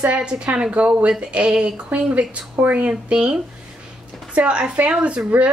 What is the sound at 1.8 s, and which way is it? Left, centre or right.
Speech, right.